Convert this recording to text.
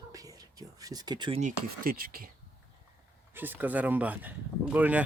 Pierdziu, wszystkie czujniki, wtyczki. Wszystko zarąbane. Ogólnie.